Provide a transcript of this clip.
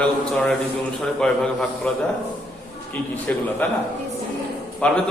উচ্চারণের রীতি অনুসারে কয় ভাগে ভাগ করা যায়, কি কি সেগুলো, তাই না? পারবে?